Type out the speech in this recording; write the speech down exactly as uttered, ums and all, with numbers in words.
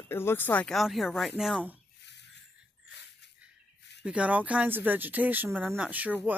It looks like out here right now. We got all kinds of vegetation, but I'm not sure what.